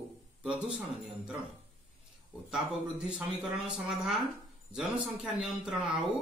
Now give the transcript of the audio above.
ପ୍ରଦୂଷଣ ନିୟନ୍ତ୍ରଣ, ଉତ୍ତାପ ବୃଦ୍ଧି ସମୀକରଣ ସମାଧାନ, ଜନସଂଖ୍ୟା ନିୟନ୍ତ୍ରଣ ଆଉ।